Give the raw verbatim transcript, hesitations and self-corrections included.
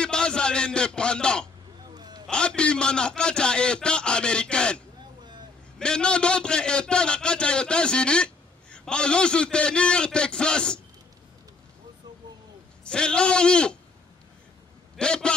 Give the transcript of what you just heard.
Bazala indépendant, babima na kati ya État américaine. Maintenant, d'autres États na kati ya États-Unis bazosoutenir Texas. C'est là où des.